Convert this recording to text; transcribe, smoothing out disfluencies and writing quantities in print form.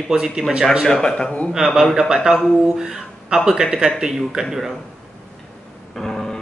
Positif macam Ashraf. Baru Dapat tahu. Baru dapat tahu, apa kata-kata you kat diorang?